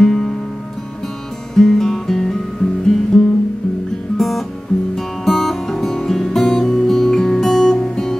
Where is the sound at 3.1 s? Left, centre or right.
Centre.